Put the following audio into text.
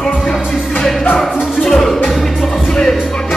Dans le cœur fissuré, un coup sur eux, esprit torturé.